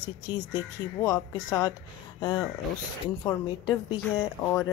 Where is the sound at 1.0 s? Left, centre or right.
Centre.